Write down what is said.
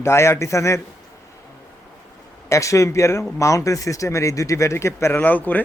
Die আর্টিসানের 100 এম্পিয়ারের mountain সিস্টেমের এই দুটি ব্যাটারিকে প্যারালাল করে।